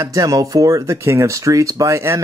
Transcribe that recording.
Demo for The King of Streets by